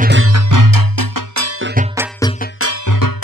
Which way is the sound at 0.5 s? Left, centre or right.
Right.